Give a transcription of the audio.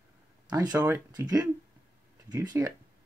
I saw it. Did you? Did you see it?